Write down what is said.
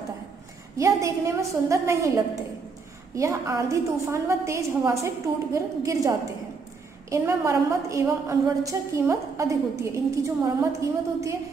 है। यह देखने में सुंदर नहीं लगते। यह आंधी तूफान व तेज हवा से टूट कर गिर जाते हैं। इनमें मरम्मत एवं अनुरक्षण कीमत अधिक होती है। इनकी जो मरम्मत कीमत होती है।